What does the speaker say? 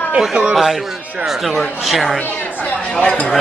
Quick hello to Hi, Stuart and Sharon. Stuart, Sharon.